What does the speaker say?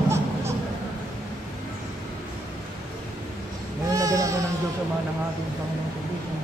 Ngayon naganap ng Diyos Ama ng ating Panginoong Kristo.